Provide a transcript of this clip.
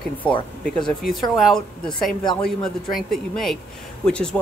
For, because if you throw out the same volume of the drink that you make, which is what